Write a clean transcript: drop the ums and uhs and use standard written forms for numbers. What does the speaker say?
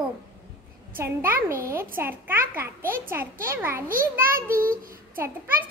चंदा में चरखा काटे चरखे वाली दादी, छत पर।